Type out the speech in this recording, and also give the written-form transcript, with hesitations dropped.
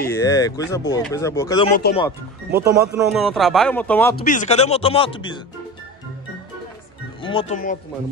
É, coisa boa, coisa boa. Cadê o Motomoto? Motomoto não trabalha? O Motomoto, Bisa? Cadê o Motomoto, Bisa? O Motomoto, mano.